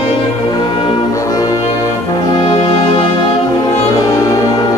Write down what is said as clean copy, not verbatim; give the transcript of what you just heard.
(no speech)